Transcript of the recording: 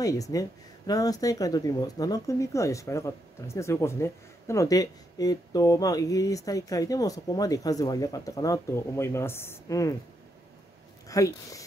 いですね。フランス大会の時も7組くらいしかいなかったですね、それこそね。なので、まあ、イギリス大会でもそこまで数はいなかったかなと思います。うん。はい。